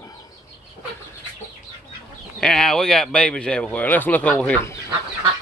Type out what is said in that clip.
Anyhow, we got babies everywhere. Let's look over here.